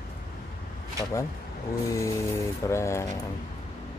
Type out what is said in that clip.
Mantap kan? Wih, keren.